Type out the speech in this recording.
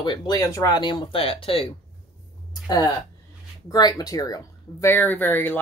It blends right in with that too. Great material. Very, very